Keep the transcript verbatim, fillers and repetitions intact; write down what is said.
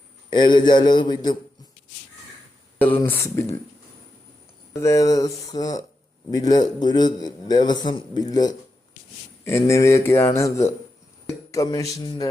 ഏകജാലക ബില്ലും insurance bill, Devaswom bill, ഗുരു Devaswom bill എന്നിവയൊക്കെയാണ് ഇത്. കമ്മീഷൻ.